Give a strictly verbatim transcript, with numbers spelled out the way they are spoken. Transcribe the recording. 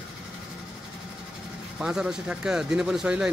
पाँच हजार अस्सी ठ्याक्क दिन पनि सजिलो।